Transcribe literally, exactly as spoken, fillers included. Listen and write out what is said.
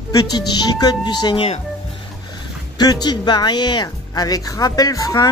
Petite gigote du Seigneur. Petite barrière avec rappel frein.